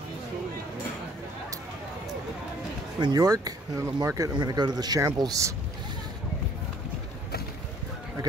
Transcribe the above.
In York, in the market, I'm going to go to the Shambles. I